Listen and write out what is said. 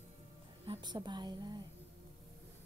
หลับสบายเลย